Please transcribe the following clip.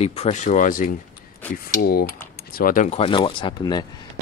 Depressurizing before, so I don't quite know what's happened there.